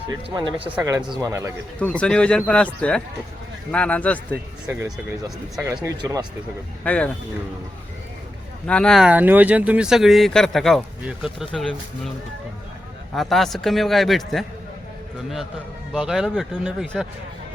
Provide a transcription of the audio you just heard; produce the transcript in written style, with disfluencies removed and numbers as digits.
शेटचं म्हणण्यापेक्षा सगळ्यांचंच म्हणायला लागेल. तुमचं नियोजन पण असतंय हा? नानांचं असतंय. सगळेच असते, सगळ्यांनी विचारून असते सगळं. आहे का ना? नाना, नियोजन तुम्ही सगळी करता का हो? एकत्र सगळे मिळून करतो. आता असं कमी काय भेटतंय? कमी आता बघायला भेटण्यापेक्षा.